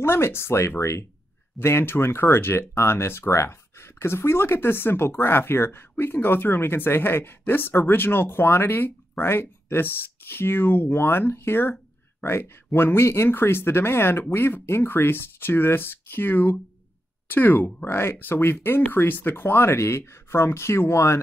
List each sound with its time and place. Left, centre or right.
0.0 s speech: left
17.8 s speech: left